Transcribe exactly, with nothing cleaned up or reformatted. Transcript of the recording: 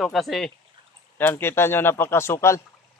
Kasi yan, kita nyo napakasukal.